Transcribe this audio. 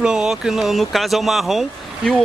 Ocre no caso é o marrom e o